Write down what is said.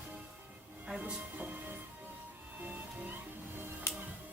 알고 싶어.